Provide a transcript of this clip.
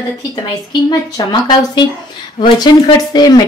મદદથી તમારી સ્કિનમાં ચમક આવશે, વજન ઘટશે.